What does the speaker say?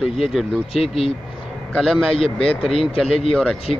तो ये जो लूचे की कलम है ये बेहतरीन चलेगी और अच्छी।